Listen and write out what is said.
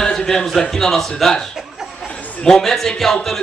Já tivemos aqui na nossa cidade momentos em que a autoridade